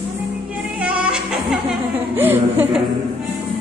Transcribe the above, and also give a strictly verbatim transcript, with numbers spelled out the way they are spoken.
Mana nih Jerry ya?